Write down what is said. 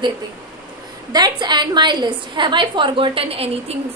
देते। That's end my list. Have I forgotten anything?